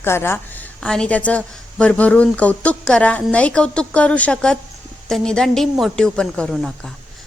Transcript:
करा आणि त्याचं भरभरून कौतुक करा. नाही कौतुक करू शकत तर निदान डिमोटिव्ह पण करू नका.